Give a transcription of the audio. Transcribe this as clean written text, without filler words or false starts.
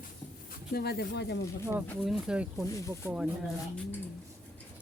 นึกว่าแต่พ่อจะมาประกอบ พ่อฟื้นเคยขนอุปกรณ์นะ